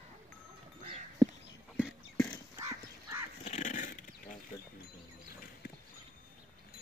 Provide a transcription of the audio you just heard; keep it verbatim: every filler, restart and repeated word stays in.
ஆ.